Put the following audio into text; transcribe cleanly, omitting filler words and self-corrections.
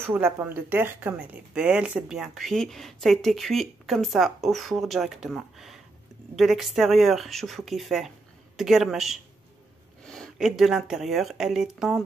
La pomme de terre, comme elle est belle, c'est bien cuit. Ça a été cuit comme ça au four directement. De l'extérieur, شوفوا كيفاه تقرمش, et de l'intérieur, elle est tendre.